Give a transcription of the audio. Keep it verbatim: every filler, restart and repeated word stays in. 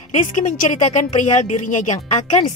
Rizky menceritakan perihal dirinya yang akan